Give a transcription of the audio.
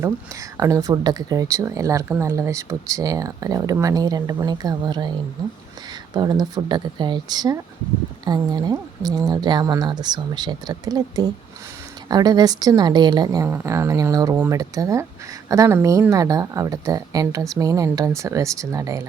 അവിടെ നിന്ന് ഫുഡൊക്കെ കഴിച്ചു. എല്ലാവർക്കും നല്ല വിശപ്പ്. ഉച്ച ഒരു 1 മണി 2 മണിയൊക്കെ ആവാറായിരുന്നു. അപ്പോൾ അവിടെ നിന്ന് ഫുഡൊക്കെ കഴിച്ച് അങ്ങനെ ഞങ്ങൾ രാമനാഥസ്വാമി ക്ഷേത്രത്തിലെത്തി. അവിടെ വെസ്റ്റ് നടയിൽ ആണ് ഞങ്ങൾ റൂം എടുത്തത്. അതാണ് മെയിൻ നട. അവിടുത്തെ entrance, main entrance west നടയിലാണ്.